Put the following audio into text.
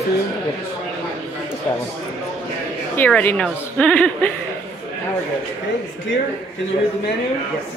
Just that one. He already knows. Now we're good. Okay, it's clear. Can you read the menu? Yes.